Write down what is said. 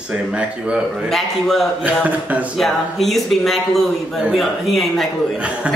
Say Mac you up, right? Mac you up, yeah. So, yeah. He used to be Mac Louie, but he ain't Mac Louie no more.